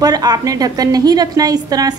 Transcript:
पर आपने ढक्कन नहीं रखना इस तरह।